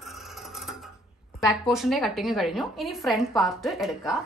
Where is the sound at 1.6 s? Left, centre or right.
Centre.